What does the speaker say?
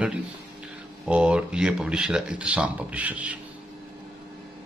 और ये पब्लिशर है इत्तिसाम पब्लिशर्स।